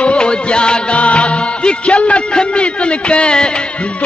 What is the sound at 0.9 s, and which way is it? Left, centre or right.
Music, left.